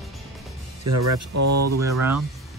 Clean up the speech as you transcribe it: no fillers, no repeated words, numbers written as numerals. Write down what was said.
See how it wraps all the way around?